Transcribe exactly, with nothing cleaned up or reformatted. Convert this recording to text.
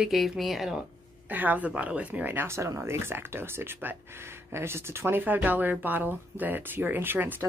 They gave me, I don't have the bottle with me right now, so I don't know the exact dosage, but it's just a twenty-five dollar bottle that your insurance does.